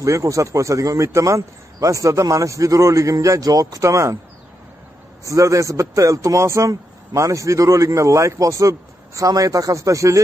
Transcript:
Ko'rsatib qo'ysa degan umiddaman va sizlardan mana shu videoroligimga javob kutaman. Sizlardan esa bitta iltimosim, mana shu videoroligimga like bosib, hammaga tarqatib tashlaylik.